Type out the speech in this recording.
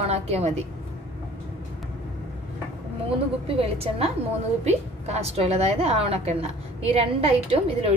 ഓണാക്കിയാൽ മതി. 3 കുപ്പി വെളിച്ചെണ്ണ, 3 കുപ്പി കാസ്റ്റർ ഓയിൽ, അതായത് ആവണക്കെണ്ണ. ഈ രണ്ട് ഐറ്റവും ഇതിൽ.